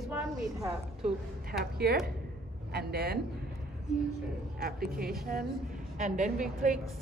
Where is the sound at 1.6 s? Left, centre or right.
Right.